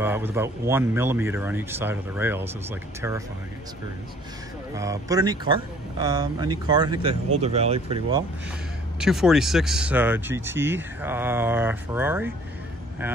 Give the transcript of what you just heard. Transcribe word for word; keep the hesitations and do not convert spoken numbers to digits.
Uh, with about one millimeter on each side of the rails. It was like a terrifying experience. Uh, but a neat car. Um, a neat car. I think they hold their value pretty well. two forty-six uh, G T uh, Ferrari.